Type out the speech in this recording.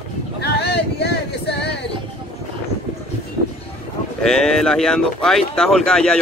Lajeando. Ay, está holgada ya.